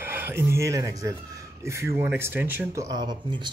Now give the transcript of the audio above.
Inhale and exhale. If you want extension तो आप अपनी।